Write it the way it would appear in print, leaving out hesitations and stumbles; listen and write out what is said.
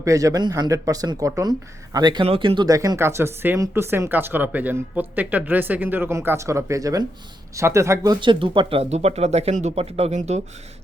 পেয়ে যাবেন, 100% কটন। আর এখানেও কিন্তু দেখেন কাজ, same to same কাজ করা পেয়ে যাবেন। প্রত্যেকটা ড্রেসে কিন্তু এরকম কাজ করা পেয়ে যাবেন। সাথে থাকবে হচ্ছে দুপাট্টা। দুপাট্টাটা দেখেন, দুপাট্টাটাও কিন্তু